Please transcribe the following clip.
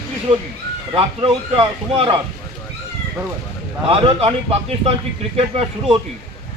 21 रोजी रात्रीच्या सुमारास भारत आणि पाकिस्तानची क्रिकेट मॅच सुरू होती.